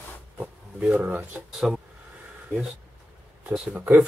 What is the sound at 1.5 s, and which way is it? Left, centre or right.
Speech, centre.